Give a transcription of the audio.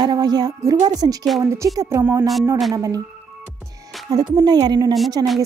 ಧಾರಾವಾಹಿಯ ಗುರುವಾರ ಸಂಚಿಕೆಯ ಒಂದು ಚಿಕ್ಕ ಪ್ರೋಮೋವನ್ನು ನೋಡೋಣ ಬನ್ನಿ. ಅದಕ್ಕೂ ಮುನ್ನ ಯಾರೇನು ನನ್ನ ಚಾನಲ್ಗೆ